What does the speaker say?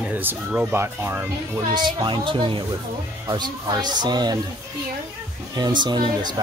His robot arm. We're just fine-tuning it with our sand, hand sanding this.